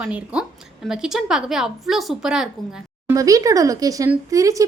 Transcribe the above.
பண்ணியிருக்கோம். நம்ம கிச்சன் பார்க்கவே அவ்வளோ சூப்பராக இருக்குங்க. நம்ம வீட்டோட லொக்கேஷன் திருச்சி.